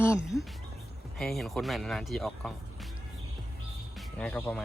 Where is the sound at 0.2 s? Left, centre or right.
Centre.